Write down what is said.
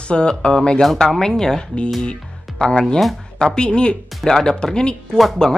Megang tamengnya di tangannya, tapi ini ada adapternya nih kuat banget.